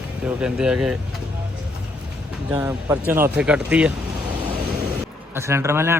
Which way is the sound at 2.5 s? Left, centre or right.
Centre.